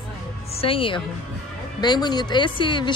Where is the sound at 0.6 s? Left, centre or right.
Centre.